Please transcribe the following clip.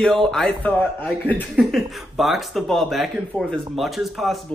I thought I could box the ball back and forth as much as possible.